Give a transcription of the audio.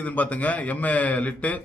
பாத்துங்க, MA lid.